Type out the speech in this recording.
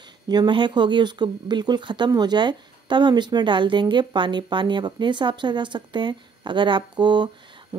जो महक होगी उसको बिल्कुल ख़त्म हो जाए, तब हम इसमें डाल देंगे पानी। पानी आप अपने हिसाब से रख सकते हैं। अगर आपको